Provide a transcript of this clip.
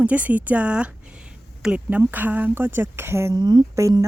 เจ๊สีจ๋า เกล็ดน้ำค้างก็จะแข็งเป็น